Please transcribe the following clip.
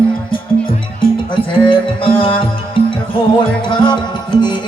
เชิญมา โคนครับที่